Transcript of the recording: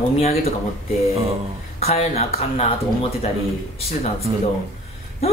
お土産とか持って帰らなあかんなとか思ってたりしてたんですけど、な